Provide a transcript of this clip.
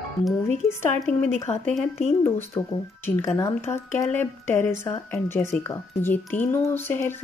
Movie की starting में दिखाते हैं तीन दोस्तों को जिनका नाम था Caleb, Teresa and Jessica. ये तीनों शहर से